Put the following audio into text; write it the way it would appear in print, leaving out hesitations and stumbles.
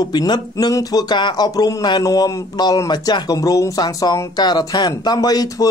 ពិនិត្យនិងធ្វើការអប់រំណែនាំដល់ម្ចាស់គម្រោងសាងសង់ការដ្ឋានដើម្បីធ្វើ។